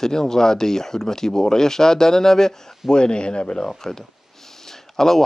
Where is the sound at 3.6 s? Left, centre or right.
Centre.